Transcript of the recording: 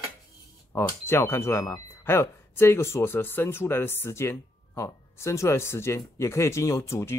哦，这样有看出来吗？还有这个锁舌伸出来的时间，哦，伸出来的时间也可以经由主机。